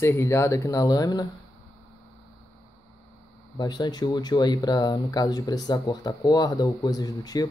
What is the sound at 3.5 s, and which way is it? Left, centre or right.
Speech, centre.